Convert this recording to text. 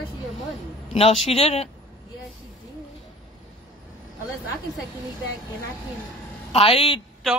Your money. No, she didn't. Yeah, she did. Unless I can take the meat back and I can. I don't.